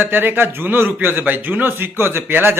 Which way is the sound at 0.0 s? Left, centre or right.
Right.